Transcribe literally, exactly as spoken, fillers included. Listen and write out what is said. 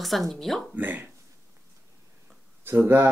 박사님이요? 네. 제가.